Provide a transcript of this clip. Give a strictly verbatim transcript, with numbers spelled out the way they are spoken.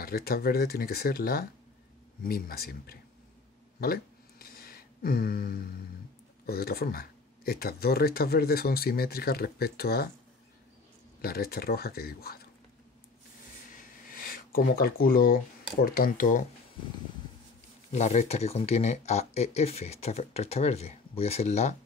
Las rectas verdes tienen que ser la misma siempre, ¿vale? Mm, o de otra forma, estas dos rectas verdes son simétricas respecto a la recta roja que he dibujado. ¿Cómo calculo, por tanto, la recta que contiene A E F, esta recta verde? Voy a hacer la